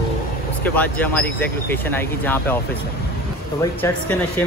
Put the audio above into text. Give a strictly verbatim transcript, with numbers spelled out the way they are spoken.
उसके बाद जो हमारी एग्जैक्ट लोकेशन आएगी जहाँ पे ऑफिस है। तो भाई चट्स के नशे।